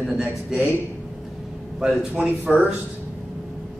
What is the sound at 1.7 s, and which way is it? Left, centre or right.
Speech, centre.